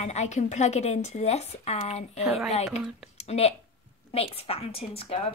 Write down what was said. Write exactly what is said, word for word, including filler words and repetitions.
And I can plug it into this and it Her like iPod. and it makes fountains go.